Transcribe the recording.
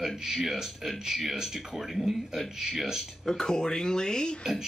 Adjust, adjust accordingly. Adjust. Accordingly.